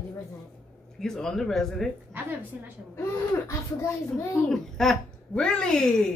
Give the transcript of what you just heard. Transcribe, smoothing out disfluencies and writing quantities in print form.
The Resident. He's on The Resident. I've never seen that show. I forgot his name. Really?